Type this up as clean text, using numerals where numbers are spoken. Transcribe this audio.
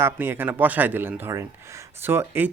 আপনি এখানে বসায় দিলেন ধরেন। সো এই